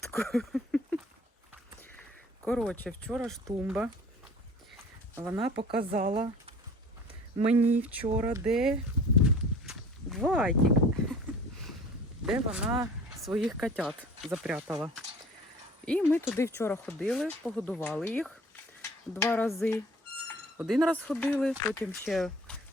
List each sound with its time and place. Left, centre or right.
0.1 s a sound: centre
2.4 s speech: centre
5.1 s speech: centre
5.5 s a woman's voice: centre
7.3 s a woman's voice: centre
7.6 s speech: centre
8.0 s a woman's voice: right
8.4 s speech: centre
9.2 s walk: centre
12.2 s speech: centre